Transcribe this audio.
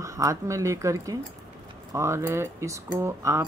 हाथ में लेकर के और इसको आप।